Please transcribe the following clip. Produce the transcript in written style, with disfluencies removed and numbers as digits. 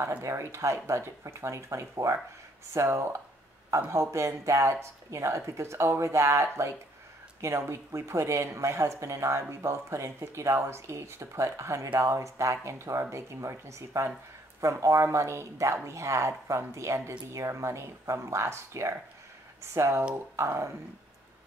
On a very tight budget for 2024. So I'm hoping that, you know, if it gets over that, like, you know, we put in, my husband and I, we both put in $50 each to put $100 back into our big emergency fund from our money that we had from the end of the year money from last year. So,